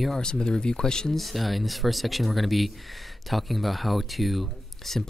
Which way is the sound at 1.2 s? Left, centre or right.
Centre.